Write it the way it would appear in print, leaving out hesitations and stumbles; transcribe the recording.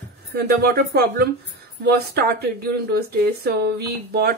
The water problem was started during those days, so we bought